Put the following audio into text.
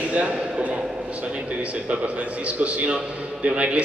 Como justamente dice el Papa Francisco, sino de una iglesia.